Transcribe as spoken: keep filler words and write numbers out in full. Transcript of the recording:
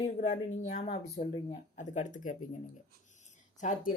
இருக்கிறாரு, நீங்கள் ஏமா அப்படி சொல்கிறீங்க? அதுக்கு அடுத்து கேட்பீங்க நீங்கள். சாத்திர.